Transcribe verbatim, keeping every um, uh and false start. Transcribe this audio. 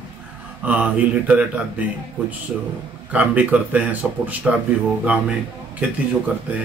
Illiterate आदमी कुछ काम भी करते हैं, सपोर्ट स्टाफ भी हो, गांव में खेती जो करते हैं।